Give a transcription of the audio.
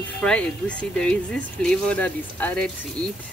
Fry egusi, there is this flavor that is added to it.